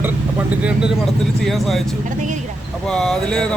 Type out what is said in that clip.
പണ്ഡിറ്റേട്ടന്റെ ഒരു പടത്തിൽ ചെയ്യാൻ സാധിച്ചു. അപ്പോൾ അതിൽ.